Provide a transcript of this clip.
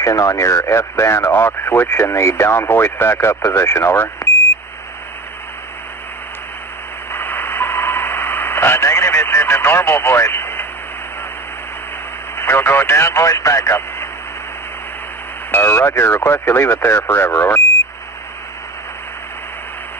On your S-band aux switch in the down voice backup position, over. Negative, it's in the normal voice. We'll go down voice backup. Roger, request you leave it there forever, over.